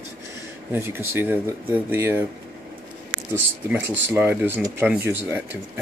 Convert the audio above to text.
And as you can see, they're the metal sliders and the plungers that